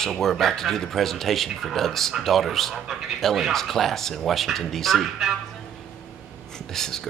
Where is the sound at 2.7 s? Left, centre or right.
Centre.